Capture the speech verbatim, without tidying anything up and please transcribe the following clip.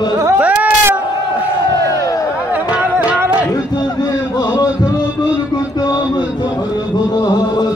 تبي ظهرك لمن قدام تعرف ظهرك.